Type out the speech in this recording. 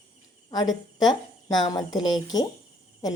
അടുത്ത നാമത്തിലേക്ക്.